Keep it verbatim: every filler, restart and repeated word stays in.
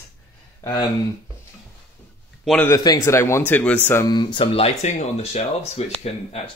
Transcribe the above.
Um, one of the things that I wanted was some, some lighting on the shelves, which can actually